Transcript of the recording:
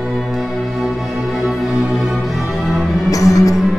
(no speech)